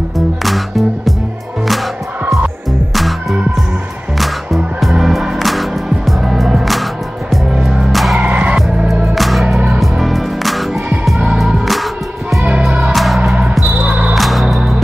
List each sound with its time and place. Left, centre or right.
0.4 s music: centre
2.9 s music: centre
7.9 s music: centre
8.2 s music: right
9.1 s music: centre
12.9 s music: centre
13.2 s music: right
14.1 s music: centre